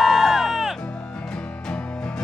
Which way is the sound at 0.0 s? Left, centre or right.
Centre.